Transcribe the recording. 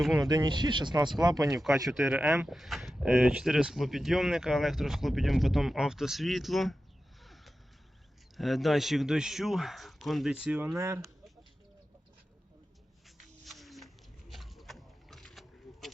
Двигун 1,6, 16 клапанів, К4М, 4 склопідйомника, електросклопідйом, потім автосвітло, датчик дощу, кондиціонер.